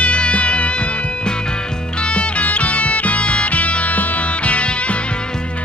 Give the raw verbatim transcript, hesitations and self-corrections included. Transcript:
(no speech)